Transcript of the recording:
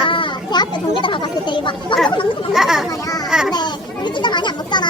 대학교 동기들하고 갔을 때 막 막 말이야. 근데 우리 진짜 많이 안 먹잖아.